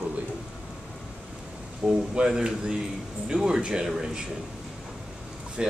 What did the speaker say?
Or whether the newer generation failed.